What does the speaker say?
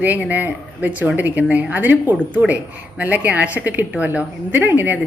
ഇങ്ങനെ വെച്ചുകൊണ്ടിരിക്കുന്നത്? അതിന് കൊടുത്തൂടെ? നല്ല ക്യാഷൊക്കെ കിട്ടുമല്ലോ. എന്തിനാ ഇങ്ങനെ അതിനെ?